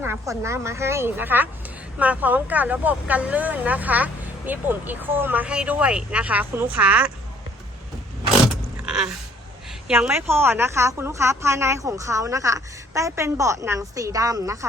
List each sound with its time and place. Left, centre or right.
0.0 s a woman's voice: centre
8.9 s a sound: centre
9.8 s a woman's voice: centre